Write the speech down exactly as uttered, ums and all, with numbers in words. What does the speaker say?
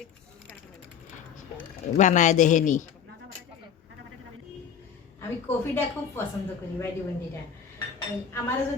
বানায় দেখে নি। আমি কফিটা খুব পছন্দ করি বাইডি বন্ডিটা। আমার।